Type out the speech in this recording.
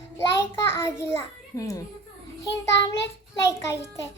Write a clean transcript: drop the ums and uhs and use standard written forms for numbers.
Like ಆಗಿಲ್ಲ. ಇಂಥ omelette like ಆಗುತ್ತೆ.